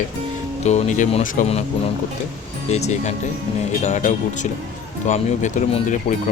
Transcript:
তো নিজের মনস্কামনা পূরণ করতে পেয়েছি এখানটায়। এখানে এই দাদাটাও ঘুরছিল, তো আমিও ভেতরে মন্দিরে পরিক্রমা।